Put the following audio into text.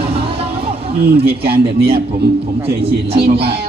เหตุการณ์แบบนี้ผมเคยชินแล้ว ชิน เพราะว่า แล้